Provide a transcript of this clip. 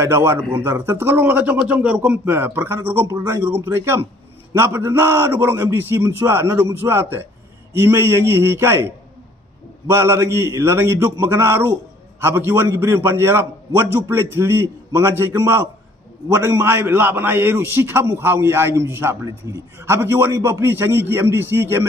Dawa do komtar. Te ka long la ka jong ka jong ka rukom pyrkhat, ka rukom pyrkhat, ka rukom treikam. Nga pat naduh ba long MDC mynshuwa, naduh mynshuwa te i mei ïa ngi hikai ba lada ngi duk ma kane ruh, haba ki wan ki briew pan ïarap, wat ju pynleit thylli, ma ngan shait kynmaw, wat ngi ma ai lah ban ai ei ruh, shi kham u khaw ngi ai, ngim ju shah pynleit thylli. Haba ki wan ki bapli sha ngi ki MDC, ki MLA.